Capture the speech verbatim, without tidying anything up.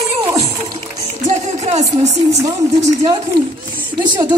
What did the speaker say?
Дякую красно всім вам, дуже дякую. Ну що, до